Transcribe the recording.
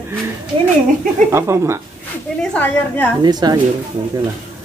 Ini. Apa, Mak? Ini sayurnya. Ini sayur, oke lah.